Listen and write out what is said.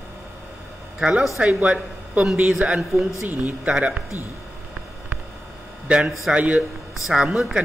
Kalau saya buat pembezaan fungsi ini terhadap T dan saya samakan.